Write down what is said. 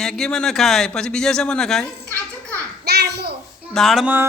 મેગીમાં નખાય, પછી બીજા શેમાં નખાય? દાળમાં.